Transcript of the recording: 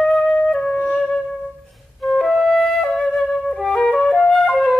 (no speech)